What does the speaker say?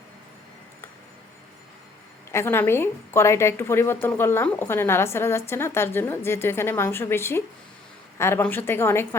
এখন আমি কড়াইটা একটু পরিবর্তন করলাম, ওখানে নাড়াচাড়া যাচ্ছে না তার জন্য, যেহেতু এখানে মাংস বেশি আর মাংস থেকে অনেক।